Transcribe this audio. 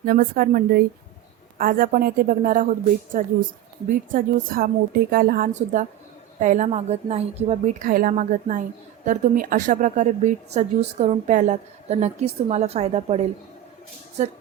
नमस्कार मंडळी, आज आपण येथे बघणार आहोत बीटचा ज्यूस. बीटचा ज्यूस हा मोठे का लहानसुद्धा प्यायला मागत नाही किंवा बीट खायला मागत नाही. तर तुम्ही अशा प्रकारे बीटचा ज्यूस करून प्यायलात तर नक्कीच तुम्हाला फायदा पडेल.